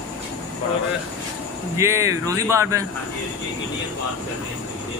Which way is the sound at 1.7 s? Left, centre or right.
Centre.